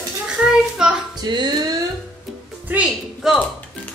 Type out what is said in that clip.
أنا خايفة. 2 3 go.